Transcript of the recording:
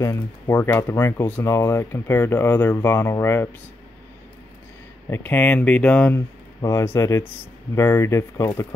And work out the wrinkles and all that compared to other vinyl wraps. It can be done, but like I said, it's very difficult to